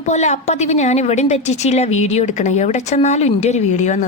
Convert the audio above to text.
അതുപോലെ അപ്പതിവ് ഞാൻ ഇവിടെയും തെറ്റിച്ചില്ല വീഡിയോ എടുക്കണം. എവിടെ ചെന്നാലും എന്റെ ഒരു വീഡിയോ.